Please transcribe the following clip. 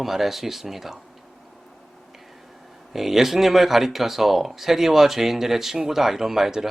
말할 수 있습니다. 예수님을 가리켜서 세리와 죄인들의 친구다 이런 말들을